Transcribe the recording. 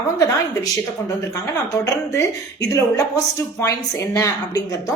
அவங்க தான் இந்த விஷயத்தை கொண்டு வந்திருக்காங்க. நான் தொடர்ந்து இதுல உள்ள பாசிட்டிவ் பாயிண்ட்ஸ் என்ன அப்படிங்கறதும்.